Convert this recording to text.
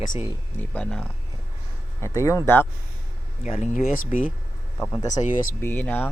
Kasi hindi pa na. Ito yung DAC galing USB papunta sa USB ng